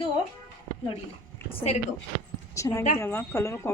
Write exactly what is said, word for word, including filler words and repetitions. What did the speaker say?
ಇದು ನೋಡಿ ಇಲ್ಲಿ ಸೆರಗು. ಚೆನ್ನಾಗಿದೆ ಅಲ್ವಾ ಕಲರ್?